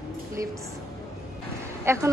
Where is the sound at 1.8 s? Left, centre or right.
Centre.